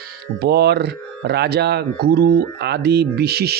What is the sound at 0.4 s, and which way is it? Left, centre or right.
Speech, right.